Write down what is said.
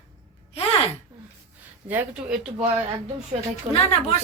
হ্যাঁ। যাই হোক, একটু একটু একদম শুয়ে থাকো। না না।